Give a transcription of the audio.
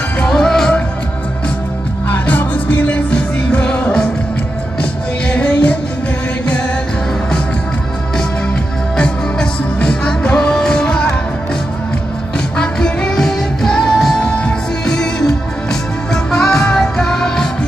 I'd always be less than zero. Yeah. Make the best of me. I know I couldn't face you from my darkest.